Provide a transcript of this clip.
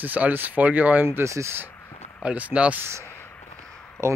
Es ist alles vollgeräumt, es ist alles nass.